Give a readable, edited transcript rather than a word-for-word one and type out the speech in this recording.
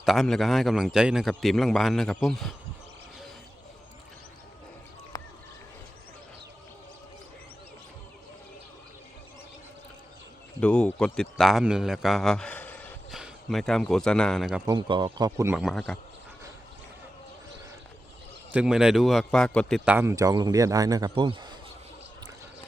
ตามแล้วก็ให้กำลังใจนะครับทีมหลังบ้านนะครับผม ดูกดติดตามแล้วก็ ไม่ข้ามโฆษณานะครับผมก็ขอบคุณมากๆครับ ซึ่งไม่ได้ดูฝากกดติดตามจองโรงเรียนได้นะครับผม